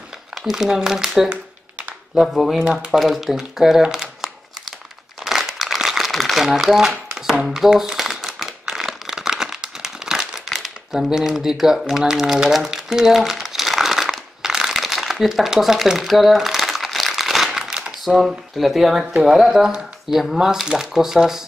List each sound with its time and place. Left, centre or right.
0.3 s speech: centre
1.3 s a sound: right
2.1 s speech: centre
2.6 s speech: centre
2.9 s crumpling: centre
10.5 s speech: centre
11.9 s crumpling: centre
18.0 s speech: centre